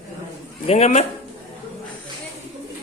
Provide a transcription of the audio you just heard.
Gangamma.